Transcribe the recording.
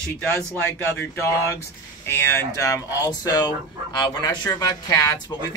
She does like other dogs, and also, we're not sure about cats, but we